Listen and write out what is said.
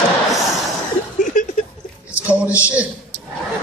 It's cold as shit.